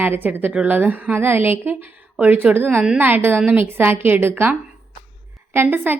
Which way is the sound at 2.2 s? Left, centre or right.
Right.